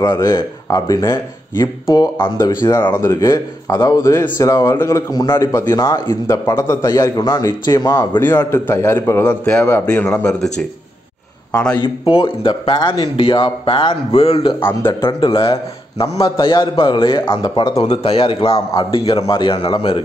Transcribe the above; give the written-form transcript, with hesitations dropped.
பண்ணுறாரு அப்படின்னு. இப்போது அந்த விஷயம் தான் நடந்திருக்கு. அதாவது சில வருடங்களுக்கு முன்னாடி பார்த்தீங்கன்னா இந்த படத்தை தயாரிக்கணும்னா நிச்சயமாக வெளிநாட்டு தயாரிப்பாளர்கள் தான் தேவை அப்படிங்கிற நிலைமை இருந்துச்சு. ஆனால் இப்போது இந்த pan India pan world அந்த ட்ரெண்டில் நம்ம தயாரிப்பாளர்களே அந்த படத்தை வந்து தயாரிக்கலாம் அப்படிங்கிற மாதிரியான நிலைமை இருக்குது.